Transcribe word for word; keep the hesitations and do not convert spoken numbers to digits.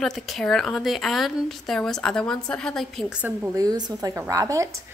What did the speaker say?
With the carrot on the end. There was other ones that had like pinks and blues with like a rabbit.